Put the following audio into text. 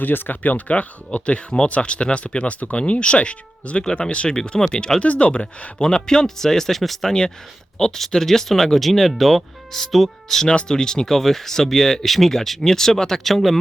25, o tych mocach 14-15 koni 6. Zwykle tam jest 6 biegów, tu ma 5, ale to jest dobre, bo na piątce jesteśmy w stanie od 40 na godzinę do 113 licznikowych sobie śmigać. Nie trzeba tak ciągle.